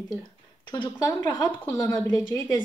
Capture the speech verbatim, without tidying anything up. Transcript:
Çocukların rahat kullanabileceği.